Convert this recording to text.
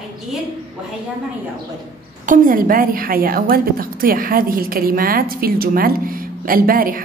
الدين، وهيا معي يا أول. قمنا البارحة يا أول بتقطيع هذه الكلمات في الجمل. البارحة.